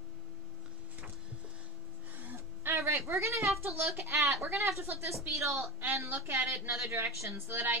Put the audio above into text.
All right, we're gonna have to flip this beetle and look at it another direction so that I